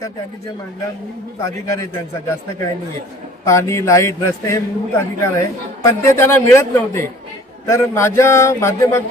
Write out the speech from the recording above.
त्यांनी जे मांडल्या, मूलभूत अधिकार आहे त्यांचा, जास्त काही नाही आहे. पाणी, लाईट, रस्ते हे मूलभूत अधिकार आहे, पण ते त्यांना मिळत नव्हते. तर माझ्या माध्यमातून.